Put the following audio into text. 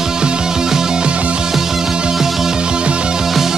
(no speech)